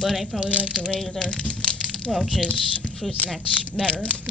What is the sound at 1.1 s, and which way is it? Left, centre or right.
Speech, centre.